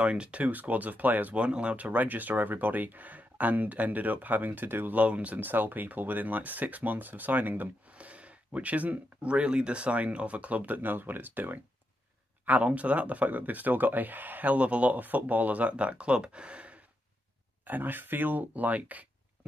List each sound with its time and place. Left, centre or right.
0.0 s speech: right
1.3 s speech: right
5.0 s speech: right
7.9 s a sound: right
9.3 s speech: right
12.4 s speech: right
17.6 s speech: right